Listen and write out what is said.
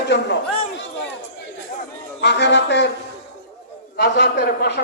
জন্য আখেরাতের নাজাতের পাশাপাশি।